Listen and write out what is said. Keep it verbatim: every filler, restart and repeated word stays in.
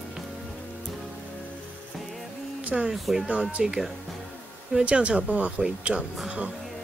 再回到这个，因为这样才有办法回转嘛，哈。